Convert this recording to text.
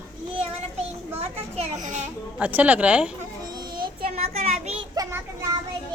ये वाला पिंक बहुत अच्छा लग रहा है। अच्छा लग रहा है। ये चमक रहा, अभी चमक रहा है।